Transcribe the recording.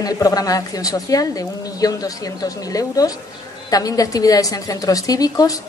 En el programa de acción social de 1.200.000 euros, también de actividades en centros cívicos.